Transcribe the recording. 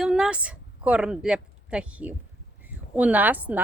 У нас корм для птахів. У нас на